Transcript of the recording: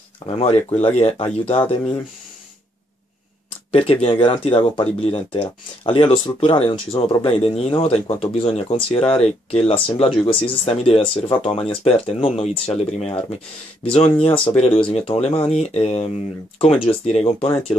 La memoria è quella che è, aiutatemi. Perché viene garantita la compatibilità intera. A livello strutturale non ci sono problemi degni di nota, in quanto bisogna considerare che l'assemblaggio di questi sistemi deve essere fatto a mani esperte e non novizi alle prime armi. Bisogna sapere dove si mettono le mani, come gestire i componenti.